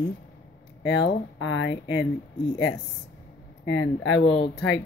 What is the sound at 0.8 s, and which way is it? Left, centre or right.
Speech, left.